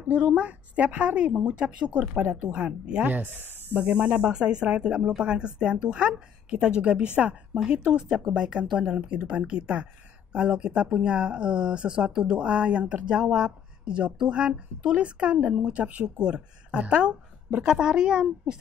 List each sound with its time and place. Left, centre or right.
0.1 s speech: right
3.1 s speech: right
3.7 s speech: right